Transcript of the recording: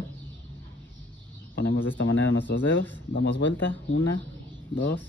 Ponemos de esta manera nuestros dedos, damos vuelta, 1, 2.